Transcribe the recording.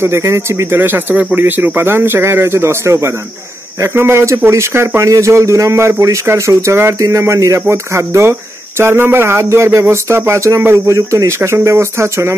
তো দেখে নিচ্ছি বিদ্যালয়ের স্বাস্থ্যকর পরিবেশের উপাদান। সেখানে রয়েছে 10টা উপাদান। 1 নম্বর হচ্ছে পরিষ্কার পানীয় জল, 2 নম্বর পরিষ্কার শৌচাগার, 3 নম্বর নিরাপদ খাদ্য, 4 নম্বর হাত ধোয়ার ব্যবস্থা, 5 নম্বর উপযুক্ত নিষ্কাশন ব্যবস্থা, 6।